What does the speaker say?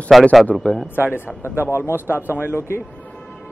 7.5 रुपये है। 7.5, मतलब ऑलमोस्ट आप समझ लो कि।